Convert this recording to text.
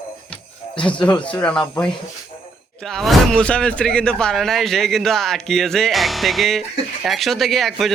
94। তো আমাদের মুসা মিস্ত্রি কিন্তু পারে নাই, সে কিন্তু আটকিয়েছে 1 থেকে 100 থেকে 1 পর্যন্ত।